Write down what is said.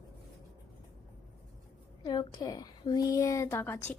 이렇게 위에다가.